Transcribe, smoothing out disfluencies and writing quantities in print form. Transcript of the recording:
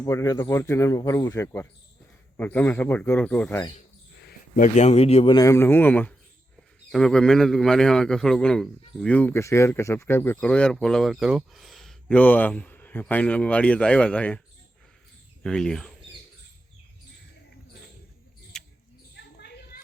Support છે તો ફોર્ચ્યુનરમાં ફરવું છે એકવાર, પણ તમે સપોર્ટ કરો તો થાય. બાકી આમ વિડીયો બનાવે એમને હું આમાં તમે કોઈ મહેનત મારી આમાં કે થોડો ઘણો વ્યૂ કે શેર કે સબસ્ક્રાઈબ કે કરો યાર, ફોલોવર કરો. જો આ ફાઇનલ અમે વાડીએ તો આવ્યા હતા અહીંયા, જોઈ લ્યો.